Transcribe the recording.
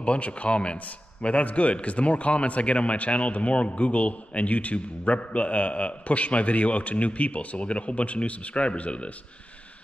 Bunch of comments, but that's good because the more comments I get on my channel, the more Google and YouTube push my video out to new people. So we'll get a whole bunch of new subscribers out of this.